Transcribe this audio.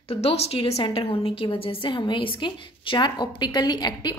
तो दो stereo centre होने की वजह से हमें इसके चार ऑप्टिकली एक्टिव